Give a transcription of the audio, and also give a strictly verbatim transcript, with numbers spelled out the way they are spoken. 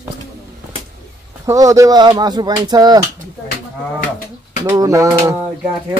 हो देवा मासु पाइन्छ। लु न।